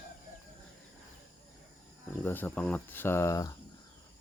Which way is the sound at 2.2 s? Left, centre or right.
Centre.